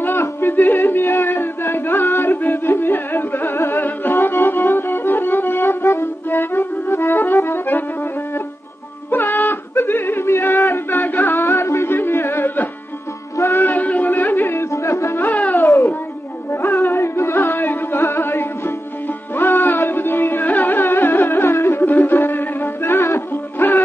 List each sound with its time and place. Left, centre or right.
0.0 s a sound: left
9.1 s yodeling: left
11.3 s music: left
14.7 s music: left
15.6 s a sound: left
16.5 s music: left